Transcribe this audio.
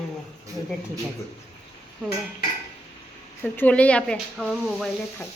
এটা ঠিক আছে। হুম, সব চলে যাবে, আমার মোবাইলে থাকবে।